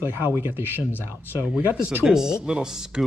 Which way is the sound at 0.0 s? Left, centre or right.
Right.